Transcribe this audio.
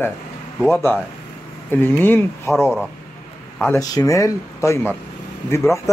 الوضع اليمين حرارة، على الشمال timer، دي براحتك.